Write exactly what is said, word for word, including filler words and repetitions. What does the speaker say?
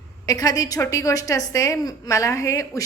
एखादी छोटी गोष्ट असते, मला हे.